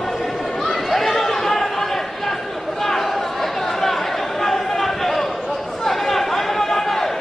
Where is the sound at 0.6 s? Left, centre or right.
Centre.